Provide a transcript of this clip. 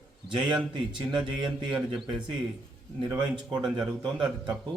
జయంతి, చిన్న జయంతి అని చెప్పేసి నిర్వహించుకోవడం జరుగుతుంది. అది తప్పు.